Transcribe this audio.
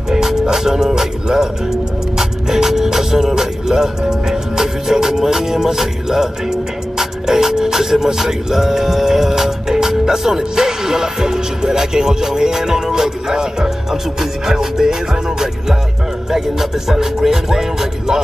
That's on the regular. That's on the regular. If you talking money in my cellular. Hey, just hit my cellular. That's on the daily. Girl, I fuck with you, but I can't hold your hand on the regular. I'm too busy counting bands on the regular. Bagging up and selling grams, they ain't regular.